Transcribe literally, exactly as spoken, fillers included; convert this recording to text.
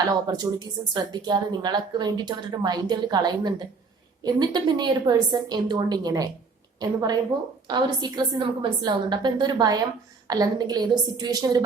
പല ഓപ്പർച്യൂണിറ്റീസും ശ്രദ്ധിക്കാതെ നിങ്ങൾക്ക് വേണ്ടിയിട്ട് അവരുടെ മൈൻഡ് അവർ കളയുന്നുണ്ട്. എന്നിട്ടും പിന്നെ ഈ ഒരു പേഴ്സൺ എന്തുകൊണ്ട് ഇങ്ങനെ എന്ന് പറയുമ്പോൾ ആ ഒരു സീക്രസി നമുക്ക് മനസ്സിലാവുന്നുണ്ട്. അപ്പൊ എന്തോ ഒരു ഭയം, അല്ലാന്നുണ്ടെങ്കിൽ ഏതോ സിറ്റുവേഷൻ അവർ.